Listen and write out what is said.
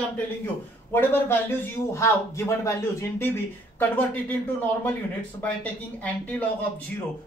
I am telling you, whatever values you have given values in dB, convert it into normal units by taking antilog of 0.